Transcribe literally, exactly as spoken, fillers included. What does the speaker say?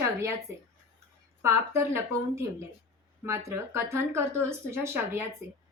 शौर्याचे. पाप तर लपवून ठेवले, मात्र कथन करतोस तुझ्या शौर्याचे.